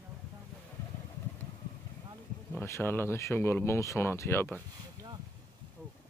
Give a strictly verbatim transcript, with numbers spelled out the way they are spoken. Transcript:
माशाअल्लाह शुगल बहुत सोहना थिया पर।